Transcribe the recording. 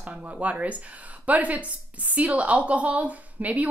On what water is. But if it's cetyl alcohol, maybe you